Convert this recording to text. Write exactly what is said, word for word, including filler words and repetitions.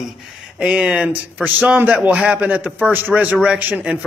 And for some that will happen at the first resurrection, and for